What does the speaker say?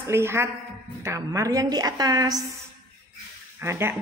Lihat kamar yang di atas. Ada.